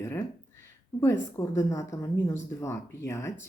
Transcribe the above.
Б з координатами мінус 2, 5.